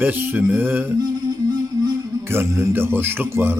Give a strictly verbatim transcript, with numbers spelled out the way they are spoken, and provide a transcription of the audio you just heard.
Tebessümü, gönlünde hoşluk var.